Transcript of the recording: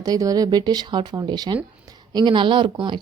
இது ஒரு British heart foundation. இங்கே நல்லாயிருக்கும்.